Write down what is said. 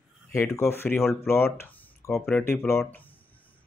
HIDCO freehold plot, cooperative plot.